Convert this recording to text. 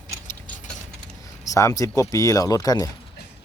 30 กว่าปีแล้วรถคันนี้